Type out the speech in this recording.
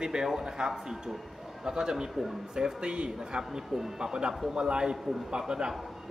Belt นะครับ 4 จุด แล้วก็จะมีปุ่ม Safety นะครับ มีปุ่มปรับระดับพวงมาลัย ปุ่มปรับระดับ